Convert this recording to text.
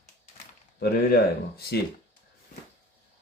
Перевіряємо всі.